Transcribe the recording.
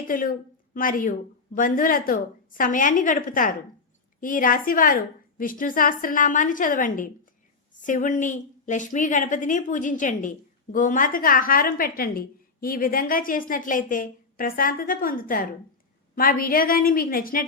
స్నేహితులు మరియు బంధువులతో సమయాన్ని గడుపుతారు. ఈ రాశివారు విష్ణు సహస్రనామాన్ని చదవండి. శివుణ్ణి, లక్ష్మీ గణపతిని పూజించండి. గోమాతకు ఆహారం పెట్టండి. ఈ విధంగా చేసినట్లయితే ప్రశాంతత పొందుతారు. మా వీడియో కానీ మీకు నచ్చినట్లయితే.